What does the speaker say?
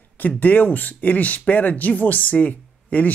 Que Deus, ele espera de você, ele